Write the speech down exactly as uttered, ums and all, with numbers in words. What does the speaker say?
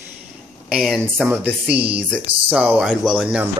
And some of the C's, so I, well, a number.